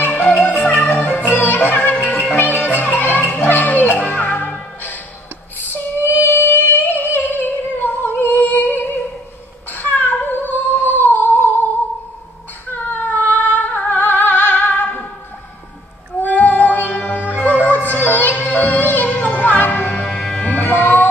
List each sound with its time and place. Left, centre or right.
0.0 s music: left
5.6 s female singing: left
12.7 s child singing: left
13.4 s music: left
16.2 s music: left
20.1 s music: centre
20.4 s music: left